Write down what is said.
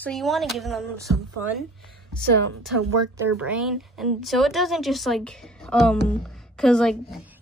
So you want to give them some fun, so to work their brain, and so it doesn't just like, cause like.